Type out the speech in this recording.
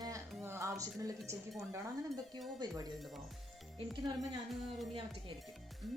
ആവശ്യത്തിനുള്ള കിച്ചണിലേക്ക് കൊണ്ടുപോകണം, അങ്ങനെ എന്തൊക്കെയോ പരിപാടികളുണ്ട് പാവം. എനിക്കെന്ന് പറയുമ്പോൾ ഞാൻ റൂമിൽ ഞാൻ ഒറ്റയ്ക്കായിരിക്കും.